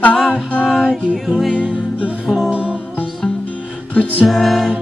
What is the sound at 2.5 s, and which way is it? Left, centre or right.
Music, right.